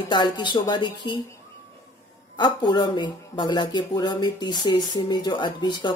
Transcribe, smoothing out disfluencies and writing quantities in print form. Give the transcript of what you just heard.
ताल की शोभा दिखी। अब पूर्व में, बंगला के पूर्व में तीसरे हिस्से में जो अधबीच का